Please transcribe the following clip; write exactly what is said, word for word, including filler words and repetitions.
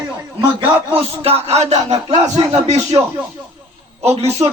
Magapos ka ana nga klase nga bisyo. Og lisod.